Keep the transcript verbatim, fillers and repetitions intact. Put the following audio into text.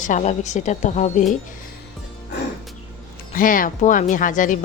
স্বাভাবিক, সেটা তো হবেই। হ্যাঁ আপু, আমি হাজারি।